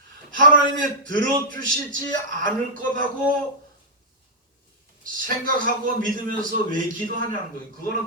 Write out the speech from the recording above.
하나님이 들어주시지 않을 거다고 생각하고 믿으면서 왜 기도하냐는 거예요. 그거는.